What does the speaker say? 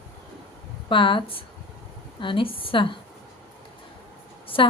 5 आणि 6. 6.